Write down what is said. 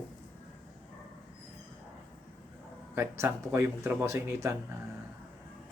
Kahit saan po kayo magtrabaho sa initan.